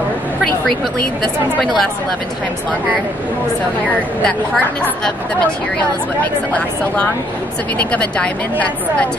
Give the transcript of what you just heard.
Pretty frequently. This one's going to last 11 times longer. So that hardness of the material is what makes it last so long. So if you think of a diamond, that's a